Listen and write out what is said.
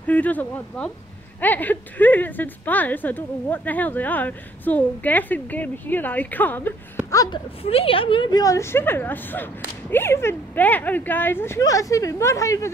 Who doesn't want them? Two, it's in Spanish, I don't know what the hell they are, so guessing game, here I come. And three, I'm going to be on a sugar rush. Even better, guys. If you want to see me more time.